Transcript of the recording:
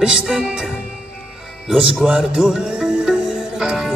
Tristette, lo sguardo era.